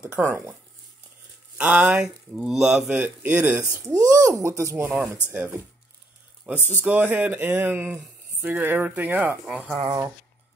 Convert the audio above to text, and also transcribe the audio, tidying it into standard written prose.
The current one. I love it. It is, woo, with this one arm, it's heavy. Let's just go ahead and figure everything out on how.